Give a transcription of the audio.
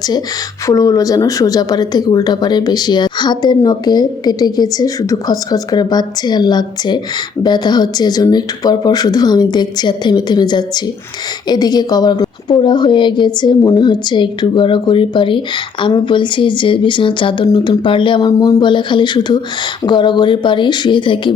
ফুলগুলো যেন সোজা পারে থেকে উল্টা পারে বেশি। হাতের নখে কেটে গেছে, শুধু খচখচ করে বাজছে আর লাগছে, ব্যথা হচ্ছে, এজন্য একটু পরপর শুধু আমি দেখছি আর থেমে থেমে যাচ্ছি। এদিকে কভারগুলো পোড়া হয়ে গেছে, মনে হচ্ছে একটু গড়াগড়ি পারি। আমি বলছি যে বিছানার চাদর নতুন পারলে আমার মন বলে খালি শুধু গড়াগড়ি পারি, শুয়ে থাকি।